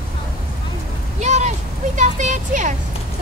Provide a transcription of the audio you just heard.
Iarăși, uite, asta e aceeași.